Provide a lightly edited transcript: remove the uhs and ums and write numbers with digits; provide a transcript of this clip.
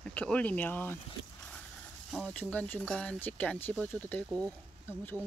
이렇게 올리면 중간중간 집게 안 집어줘도 되고 너무 좋은.